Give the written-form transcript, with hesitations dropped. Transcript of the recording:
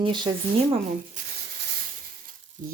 Пізніше знімемо.